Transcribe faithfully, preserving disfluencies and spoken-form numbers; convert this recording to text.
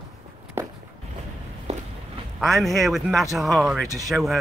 I'm here with Mata Hari to show her